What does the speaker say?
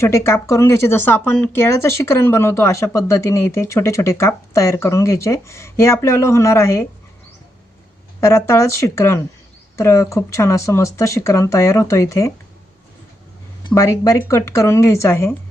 छोटे काप करून घ्यायचे, जसं आपण केळाचं शिकरण बनवतो अशा पद्धतीने इथे छोटे छोटे काप तयार करून घ्यायचे. हे आपल्याला होणार आहे रताळं शिकरण. तर खूप छान असं मस्त शिकरण तयार होतं इथे. बारीक बारीक कट करून घ्यायचं आहे.